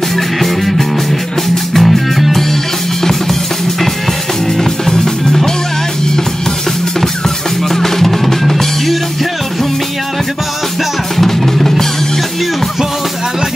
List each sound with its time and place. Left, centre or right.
0.1 s music: centre
4.6 s music: centre
7.6 s music: centre
11.1 s music: centre